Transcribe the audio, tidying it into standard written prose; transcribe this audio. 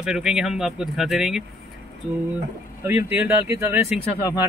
पे रुकेंगे हम, आपको दिखाते रहेंगे। तो अभी हम तेल डाल के चल रहे हैं। सिंह साहब हमारे।